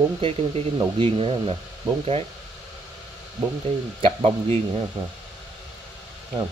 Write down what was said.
Bốn cái nụ riêng nữa nè, bốn cái chập bông riêng nữa không?